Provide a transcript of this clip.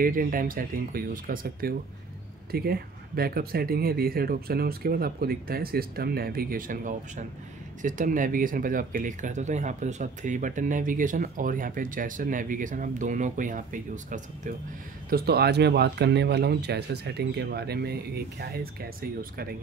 Date and time setting को use कर सकते हो, ठीक है। बैकअप सेटिंग है, रीसेट ऑप्शन है। उसके बाद आपको दिखता है सिस्टम नेविगेशन का option. System navigation पर जब आप क्लिक करते हो तो यहाँ पर दोस्तों आप 3 बटन नेविगेशन और यहाँ पे जेस्चर नेविगेशन, आप दोनों को यहाँ पे यूज़ कर सकते हो। दोस्तों आज मैं बात करने वाला हूँ जेस्चर सेटिंग के बारे में, ये क्या है, इस कैसे यूज़ करेंगे।